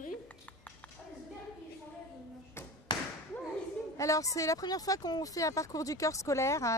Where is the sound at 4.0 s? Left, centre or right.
Left.